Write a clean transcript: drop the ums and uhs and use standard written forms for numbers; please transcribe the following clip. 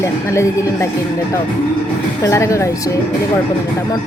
നല്ല രീതിയിൽ ഉണ്ടാക്കിയിട്ടുണ്ട് കേട്ടോ. പിള്ളേരൊക്കെ കഴിച്ചു, വലിയ കുഴപ്പമൊന്നുമില്ല കേട്ടോ.